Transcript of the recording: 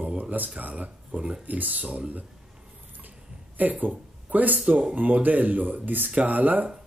La scala con il Sol. Ecco, questo modello di scala.